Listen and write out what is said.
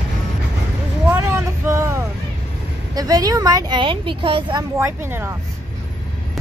There's water on the phone. The video might end because I'm wiping it off.